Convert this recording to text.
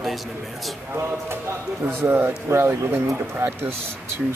Days in advance. Does Riley really need to practice two